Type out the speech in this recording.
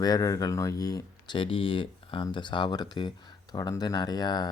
வேரழுகல் நோய், செடி அந்த சாவுறது தொடர்ந்து நிறையா.